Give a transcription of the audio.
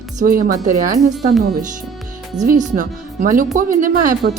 Своє матеріальне становище. Звісно, малюкові немає потреби.